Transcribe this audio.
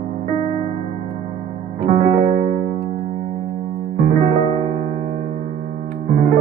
(no speech)